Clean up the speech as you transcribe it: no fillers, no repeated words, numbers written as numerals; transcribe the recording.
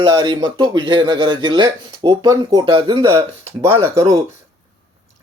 ಬಳ್ಳಾರಿ ಮತ್ತು ವಿಜಯನಗರ ಜಿಲ್ಲೆ. ಓಪನ್ ಕೋಟಾದಿಂದ ಬಾಲಕರು.